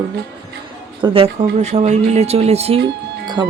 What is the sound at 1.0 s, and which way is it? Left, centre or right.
Speech, right.